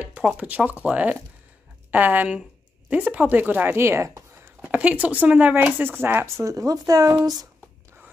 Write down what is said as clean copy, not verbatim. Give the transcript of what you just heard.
Proper chocolate. These are probably a good idea. I picked up some of their razors because I absolutely love those.